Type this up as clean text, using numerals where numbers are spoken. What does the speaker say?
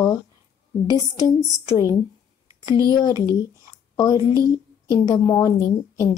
A distant train clearly early in the morning in.